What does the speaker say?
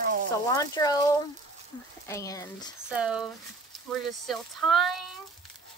Cilantro. And so we're just still tying.